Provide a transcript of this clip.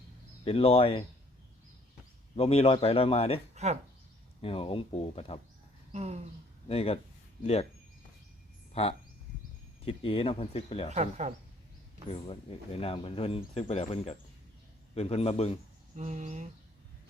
เป็นรอยบ่มีรอยไปรอยมาเด้ ครับ นี่องค์ปู่ประทับ อืม นี่ก็เรียกพระทิดเอเนาะเพิ่นซึกไปแล้ว ครับครับ คือเพิ่นเอ่ยนามเพิ่นซึกไปแล้วเพิ่นก็เพิ่นมาเบิ่ง อืม